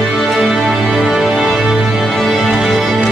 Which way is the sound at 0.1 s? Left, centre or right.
Centre.